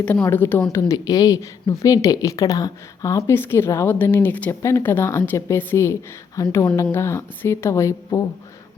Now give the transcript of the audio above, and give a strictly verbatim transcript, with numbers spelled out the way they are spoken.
సీతను అడుగుతూ ఉంటుంది. ఏయ్ నువ్వేంటే ఇక్కడ, ఆఫీస్కి రావద్దని నీకు చెప్పాను కదా అని చెప్పేసి అంటూ ఉండంగా సీత వైపు.